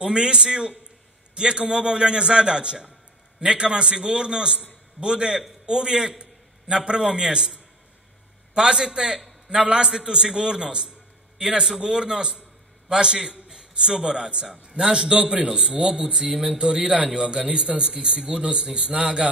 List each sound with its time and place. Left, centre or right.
0.0 s a man's voice: right
8.5 s a man's voice: right
15.1 s a man's voice: right
15.4 s a man's voice: right